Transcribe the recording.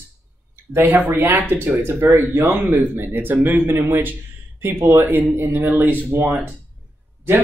They have reacted to it. It's a very young movement. It's a movement in which people in the Middle East want